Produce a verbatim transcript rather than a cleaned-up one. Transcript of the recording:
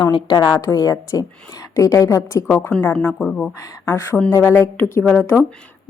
অনেকটা রাত হয়ে যাচ্ছে। তো এটাই ভাবছি কখন রান্না করব। আর সন্ধ্যাবেলা একটু কী বলতো।